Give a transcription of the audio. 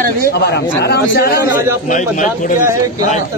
अब आराम से, आराम से, आराम से। आज आपने मतदान किया है, क्या?